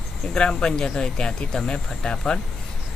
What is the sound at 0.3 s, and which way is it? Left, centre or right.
Speech, left.